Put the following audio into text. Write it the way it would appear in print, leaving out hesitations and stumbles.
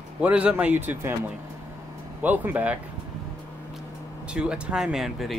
What is up, my YouTube family? Welcome back to a Taiman video.